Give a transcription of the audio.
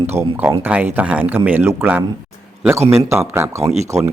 ถมของไทยทหารเขมรลุกล้ำ และคอมเมนต์ตอบกลับของอีกคน